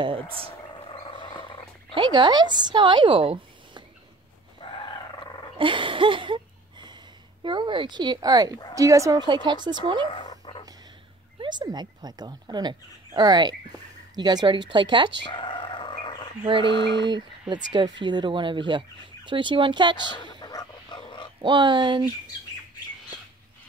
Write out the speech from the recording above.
Birds. Hey guys, how are you all? You're all very cute. Alright, do you guys want to play catch this morning? Where's the magpie gone? I don't know. Alright, you guys ready to play catch? Ready? Let's go for you little one over here. 3, 2, 1, catch. 1.